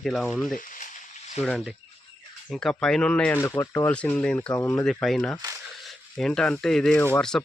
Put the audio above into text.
ఇలా ఉంది చూడండి. ఇంకా పైన ఉన్నాయండి కొట్టవలసింది, ఇంకా ఉన్నది పైన. ఏంటంటే ఇది వరుస.